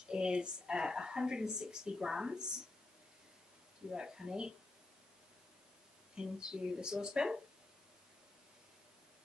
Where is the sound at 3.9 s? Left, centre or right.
Centre.